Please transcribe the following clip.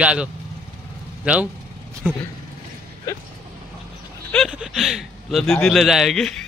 गएको जाउँ। ल दिदीले जायो कि।